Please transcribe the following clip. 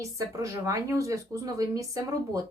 Місце проживання у зв'язку з новим місцем роботи.